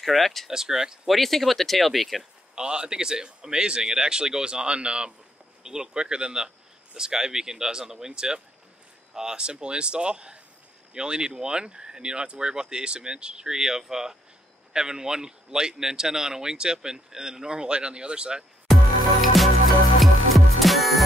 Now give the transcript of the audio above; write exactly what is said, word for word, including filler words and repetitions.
Correct? That's correct. What do you think about the tail beacon? Uh, I think it's amazing. It actually goes on um, a little quicker than the, the Skybeacon does on the wingtip. Uh, simple install. You only need one, and you don't have to worry about the asymmetry of uh, having one light and antenna on a wingtip and, and then a normal light on the other side.